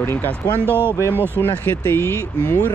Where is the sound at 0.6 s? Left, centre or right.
Right.